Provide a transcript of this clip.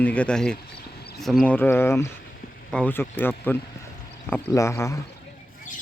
निघत आहे. समोर पाहू शकतो आपण आपला हा.